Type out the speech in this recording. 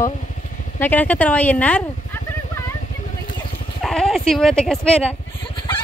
No creas que te lo va a llenar. Ah, pero igual, que no lo llene. Ah, sí, pero te espera.